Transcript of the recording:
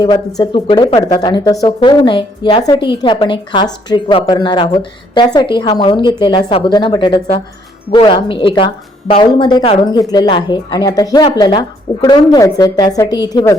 तेव्हा तिचे तुकडे पडतात आणि तसं होऊ नये यासाठी इथे आपण एक खास ट्रिक वापरणार आहोत. त्यासाठी हा मळून घेतलेला साबुदाणा बटाट्याचा गोळा मी एका बाउलमध्ये काढून घेतलेला आहे आणि आता हे आपल्याला उकडवून घ्यायचं आहे. त्यासाठी इथे बघा.